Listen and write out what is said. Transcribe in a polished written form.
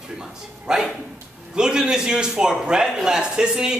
3 months, right? Gluten is used for bread elasticity.